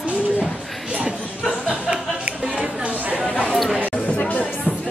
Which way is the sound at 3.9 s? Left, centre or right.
Left.